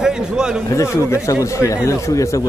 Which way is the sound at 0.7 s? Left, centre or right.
Left.